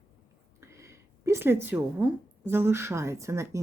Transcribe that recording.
Після цього залишається на